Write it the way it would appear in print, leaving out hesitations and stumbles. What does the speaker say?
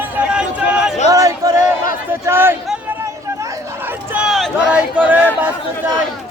লড়াই করে বাঁচতে চাই, লড়াই করে বাঁচতে চাই।